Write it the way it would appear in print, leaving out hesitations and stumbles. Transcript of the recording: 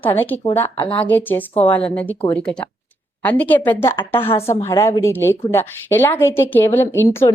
తనకి కూడా అలాగే చేసుకోవాలన్నది కోరికట. అందుకే పెద్ద అట్టహాసం హడావిడి లేకుండా ఎలాగైతే కేవలం ఇంట్లో.